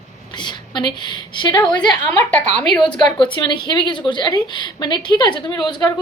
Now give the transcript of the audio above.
মানে সেটা হয়ে যায় আমার টাকা, আমি রোজগার করছি, মানে হেভি কিছু করছি। আরে মানে ঠিক আছে, তুমি রোজগার।